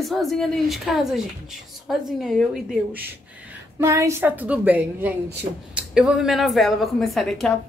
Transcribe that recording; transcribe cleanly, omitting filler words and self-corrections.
Sozinha dentro de casa, gente. Sozinha, eu e Deus. Mas tá tudo bem, gente. Eu vou ver minha novela, vai começar daqui a